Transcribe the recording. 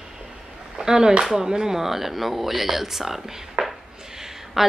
Ah no, è qua, meno male, non ho voglia di alzarmi.